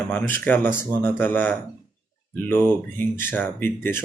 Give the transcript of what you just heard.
মানুষকে আল্লাহ সুবহানাহু ওয়া তাআলা লোভ, হিংসা, বিদ্বেষ।